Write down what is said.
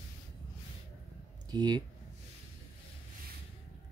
ये।